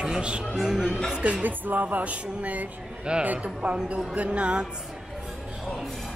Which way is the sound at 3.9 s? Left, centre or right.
Right.